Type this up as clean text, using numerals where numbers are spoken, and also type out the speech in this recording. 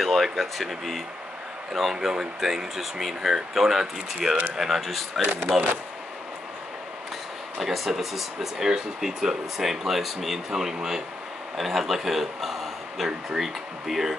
Like that's gonna be an ongoing thing, just me and her going out to eat together, and I just love it. Like I said, this Eris's Pizza, the same place me and Tony went, and it had like a their Greek beer.